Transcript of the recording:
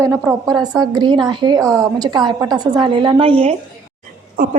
ना प्रॉपर असा ग्रीन आहे, म्हणजे काळपट असा झालेला नाही आहे. आपण.